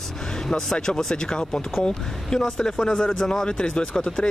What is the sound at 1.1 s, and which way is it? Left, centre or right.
Speech, left.